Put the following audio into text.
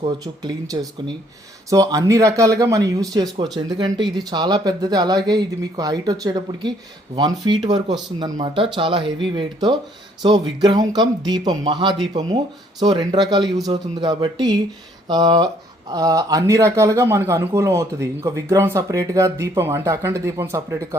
చేసుకోవచ్చు క్లీన్ చేసుకుని. సో అన్ని రకాలుగా మనం యూజ్ చేసుకోవచ్చు. ఎందుకంటే ఇది చాలా పెద్దది. అలాగే ఇది మీకు హైట్ వచ్చేటప్పటికి 1 ఫీట్ వరకు వస్తుందన్నమాట, చాలా హెవీ వెయిట్తో. సో విగ్రహం కమ్ దీపం, మహాదీపము. సో రెండు రకాలు యూజ్ అవుతుంది కాబట్టి అన్ని రకాలుగా మనకు అనుకూలం అవుతుంది. ఇంకా విగ్రహం సపరేట్గా, దీపం అంటే అఖండ దీపం సపరేట్గా.